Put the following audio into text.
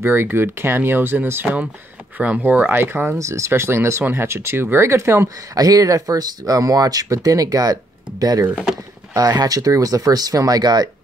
Very good cameos in this film from horror icons, especially in this one, Hatchet 2. Very good film. I hated it at first watch, but then it got better. Hatchet 3 was the first film I got.